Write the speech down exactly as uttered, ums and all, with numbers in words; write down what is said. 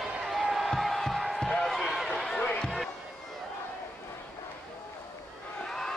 Pass is complete.